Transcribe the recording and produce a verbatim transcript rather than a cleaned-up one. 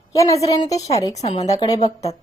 या नजरेने ते शारीरिक संबंधाकडे बघतात.